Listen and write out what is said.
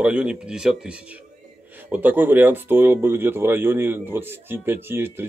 В районе 50 тысяч. Вот такой вариант стоил бы где-то в районе 25-30.